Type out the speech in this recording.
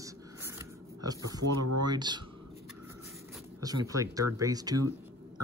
That's before the roids. That's when he played third base too.